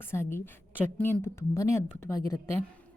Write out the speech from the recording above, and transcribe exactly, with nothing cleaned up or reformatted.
ಆಗಿ ಚಟ್ನಿ ಅಂತೂ ತುಂಬಾ ಅದ್ಭುತವಾಗಿರುತ್ತೆ.